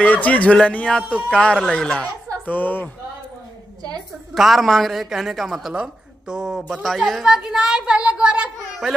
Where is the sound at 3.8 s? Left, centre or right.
Right.